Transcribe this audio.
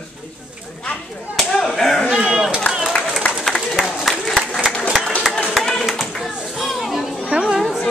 Come on.